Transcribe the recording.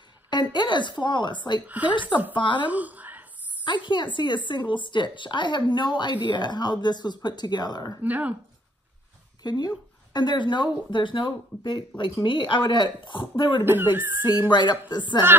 And it is flawless. Like, there's the bottom. I can't see a single stitch. I have no idea how this was put together. No. Can you? And there's no big, like me, I would have, there would have been a big seam right up the center.